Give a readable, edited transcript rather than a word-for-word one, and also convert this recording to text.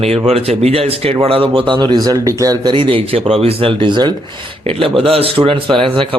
નિર્ભર છે. બીજા સ્ટેટવાળા તો પોતાનું રિઝલ્ટ ડિક્લેર કરી દે છે, પ્રોવિઝનલ રિઝલ્ટ, એટલે બધા સ્ટુડન્ટ્સ, પેરેન્ટ્સને ખબર.